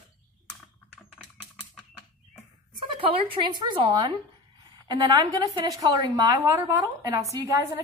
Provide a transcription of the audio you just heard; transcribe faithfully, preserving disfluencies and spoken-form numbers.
So the color transfers on, and then I'm gonna finish coloring my water bottle, and I'll see you guys in a